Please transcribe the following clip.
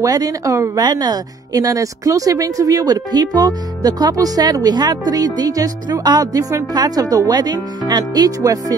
Wedding arena. In an exclusive interview with People, the couple said, "We had 3 DJs throughout different parts of the wedding and each were